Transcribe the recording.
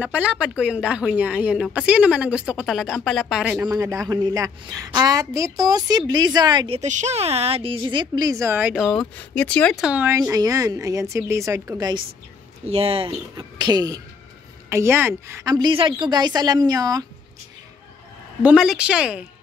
Napalapad ko yung dahon niya. Ayan, oh. Kasi yun naman ang gusto ko talaga, ang palaparin ang mga dahon nila. At dito si Blizzard. Ito siya. This is it, Blizzard. Oh, it's your turn. Ayan. Ayan si Blizzard ko, guys. Ayan. Okay. Ayan. Ang Blizzard ko, guys, alam nyo, bumalik siya eh.